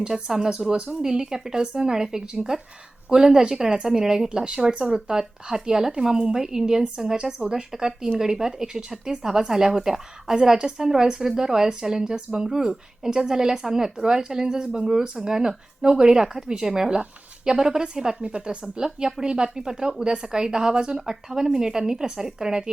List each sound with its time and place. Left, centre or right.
0.1 s speech: centre